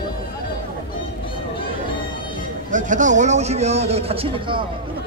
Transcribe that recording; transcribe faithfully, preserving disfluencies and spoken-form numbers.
계단 올라오시면 저기 다치니까.